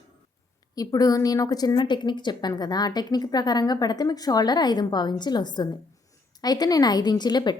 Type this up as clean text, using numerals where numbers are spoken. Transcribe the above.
ఇప్పుడు నేను ఒక చిన్న టెక్నిక్ చెప్పాను కదా, ఆ టెక్నిక్ ప్రకారంగా పెడితే మీకు షోల్డర్ 5.25 ఇంచులు వస్తుంది. అయితే నేను 5 ఇంచులే పెట్టాను.